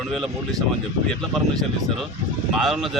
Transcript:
2003లో ఇస్తామని చెప్పి ఎట్లా పర్మిషన్లు ఇస్తారు? మాదన్న.